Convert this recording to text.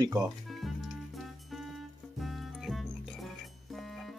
いか。